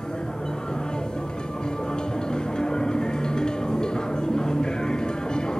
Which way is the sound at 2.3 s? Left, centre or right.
Centre.